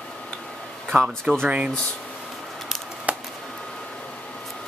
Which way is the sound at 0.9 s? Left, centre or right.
Right.